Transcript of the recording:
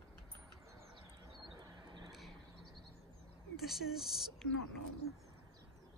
This is not normal.